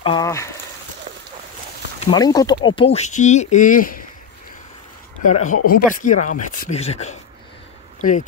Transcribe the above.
A malinko to opouští i houbařský rámec, bych řekl. Podívejte.